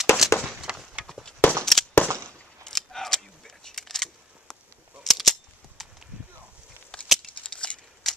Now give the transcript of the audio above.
Ow, you bitch.